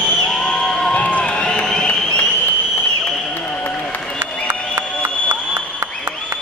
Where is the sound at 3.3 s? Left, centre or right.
Left.